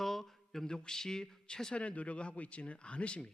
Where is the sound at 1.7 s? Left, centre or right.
Left.